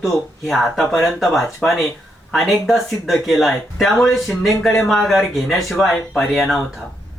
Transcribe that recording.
हे आतापर्यंत भाजपाने अनेकदा सिद्ध केलं आहे. त्यामुळे शिंदेकडे माघार घेण्याशिवाय पर्याय नव्हता.